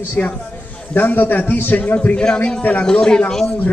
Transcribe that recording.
Dándote a ti, Señor, primeramente la gloria y la honra.